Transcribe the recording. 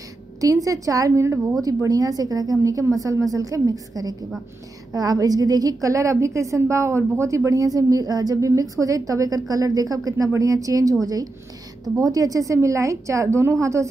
3 से 4 मिनट बहुत ही बढ़िया से एकरा के हमनी के मसल मसल के मिक्स करे के बा। आप इसके देखी कलर अभी कैसन बा और बहुत ही बढ़िया से जब भी मिक्स हो जाई तब एकर कलर देखब कितना बढ़िया चेंज हो जाई। तो बहुत ही अच्छे से मिलाई चार दोनों हाथों।